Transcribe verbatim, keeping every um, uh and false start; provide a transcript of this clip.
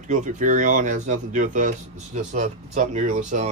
Go through Furrion. It has nothing to do with us. It's just uh, something new they're selling.